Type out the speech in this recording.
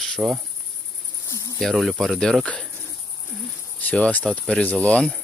Що? Я роблю пару дирок. Все, став тепер ізолон.